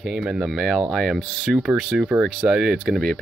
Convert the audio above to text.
Came in the mail. I am super, super excited. It's going to be a